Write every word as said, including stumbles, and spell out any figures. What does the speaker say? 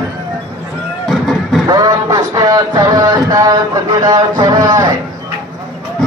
दोन कुस्त्या चालू आहेत, डाव प्रतिडाव चालू आहे.